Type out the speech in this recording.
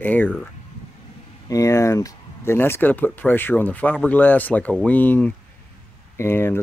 Air. And then that's going to put pressure on the fiberglass like a wing, and the